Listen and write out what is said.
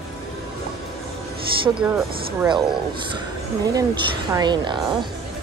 Sugar Thrills. Made in China.